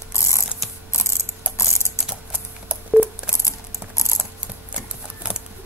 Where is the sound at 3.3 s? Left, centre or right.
Left.